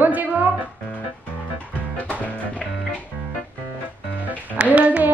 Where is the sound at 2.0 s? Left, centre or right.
Left.